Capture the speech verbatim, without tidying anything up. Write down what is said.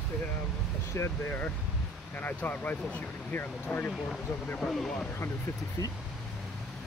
They have a shed there, and I taught rifle shooting here, and the target board was over there by the water, hundred fifty feet.